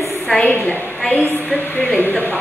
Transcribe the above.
சைடில் தைஸ்க்கு கீழே இந்த பக்கம்.